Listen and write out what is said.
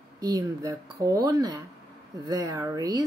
In the corner there is.